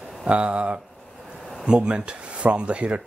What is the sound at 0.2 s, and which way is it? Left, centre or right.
Speech, right.